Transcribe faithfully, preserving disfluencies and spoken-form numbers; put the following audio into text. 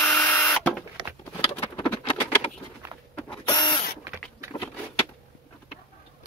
(no speech)